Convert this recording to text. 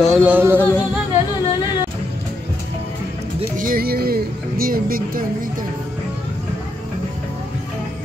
La la la la. Here, here, here. Here, big turn, big turn.